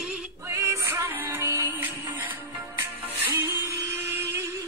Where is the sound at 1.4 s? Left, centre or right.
Right.